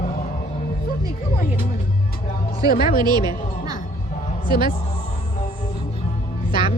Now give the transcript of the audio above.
สุดนี่คือบ่เห็นมัน ซื้อมามื้อนี้ไหม น่ะ ซื้อมาสาม